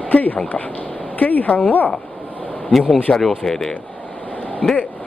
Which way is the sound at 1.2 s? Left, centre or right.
Left.